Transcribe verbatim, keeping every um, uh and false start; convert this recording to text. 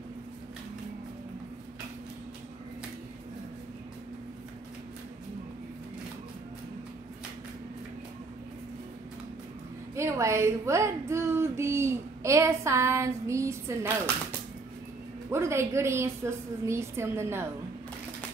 Anyways, what do the air signs need to know? What do they good ancestors need them to know?